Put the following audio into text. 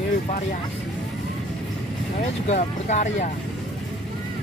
Variasi. Saya juga berkarya.